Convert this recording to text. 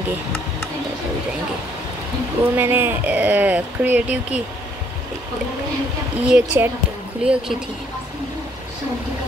हो जाएंगे। वो मैंने क्रिएटिव की ये चैट खुली रखी थी।